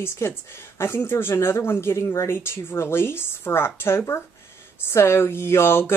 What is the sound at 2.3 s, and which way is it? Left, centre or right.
Speech, left.